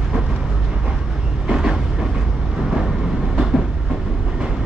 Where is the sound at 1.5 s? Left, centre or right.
Centre.